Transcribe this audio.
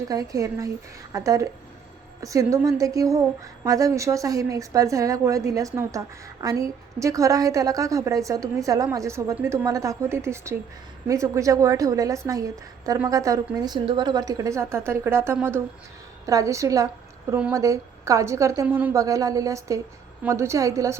काही खेर नाही. आता सिंधू म्हणते की हो, माझा विश्वास आहे, मी एक्सपायर झालेल्या गोळ्या दिल्याच नव्हता आणि जे खरं आहे त्याला का घाबरायचं? तुम्ही चला माझ्यासोबत, मी तुम्हाला दाखवते ती स्ट्रीप, मी चुकीच्या गोळ्या ठेवलेल्याच नाही आहेत. तर मग आता रुक्मिणी सिंधूबरोबर तिकडे जातात. तर इकडे आता मधू राजश्रीला रूममध्ये काळजी करते म्हणून बघायला आलेले असते. मधूची आई तिला.